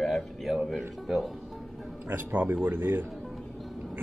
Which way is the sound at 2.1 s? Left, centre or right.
Right.